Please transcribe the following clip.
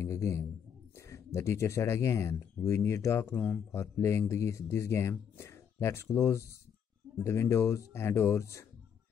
A game. The teacher said again, "We need dark room for playing this game. Let's close the windows and doors."